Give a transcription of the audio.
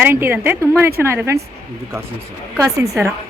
Guarantee ಇರಂತೆ. ತುಂಬಾ ಚೆನ್ನಾಗಿದೆ friends. ಇದು ಕಾಸಿನ ಸರ. ಕಾಸಿನ ಸರ.